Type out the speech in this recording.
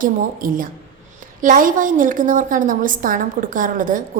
ഇല്ല. ലൈവായി നിൽക്കുന്നവർക്കാണ് നമ്മൾ സ്ഥാനം കൊടുക്കാറുള്ളത്.